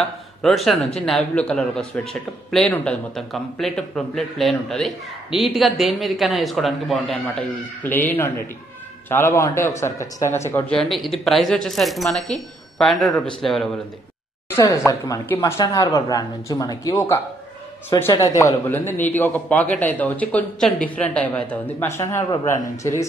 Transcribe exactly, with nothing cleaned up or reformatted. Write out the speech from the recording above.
Road star నుంచి navy blue colour ఒక sweat shirt plain ఉంటుంది, మొత్తం complete complete plain ఉంటుంది. నీట్గా దేని మీదకైనా వేసుకోవడానికి బాగుంటాయి అనమాట. ఈ ప్లెయిన్ అనేటి చాలా బాగుంటాయి, ఒకసారి ఖచ్చితంగా చెక్అవుట్ చేయండి. ఇది ప్రైస్ వచ్చేసరికి మనకి ఫైవ్ హండ్రెడ్ రూపీస్లో అవైలబుల్ ఉంది. నెక్స్ట్ వచ్చేసరికి మనకి must and harbour brand నుంచి మనకి ఒక స్వెట్ షర్ట్ అయితే అవైలబుల్ ఉంది. నీట్గా ఒక పాకెట్ అయితే వచ్చి కొంచెం డిఫరెంట్ టైప్ అయితే ఉంది. Must and harbour brand నుంచి.